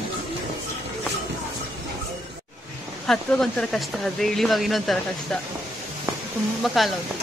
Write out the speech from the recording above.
ಹತ್ತುವಾಗ ಒಂಥರ ಕಷ್ಟ, ಆದರೆ ಇಳಿಯುವಾಗ ಇನ್ನೊಂಥರ ಕಷ್ಟ. ತುಂಬ ಕಾಲು ನೋವು.